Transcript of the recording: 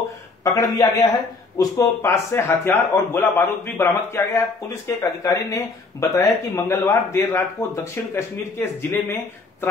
पकड़ लिया गया है। उसको पास से हथियार और गोला बारूद भी बरामद किया गया है। पुलिस के एक अधिकारी ने बताया कि मंगलवार देर रात को दक्षिण कश्मीर के इस जिले में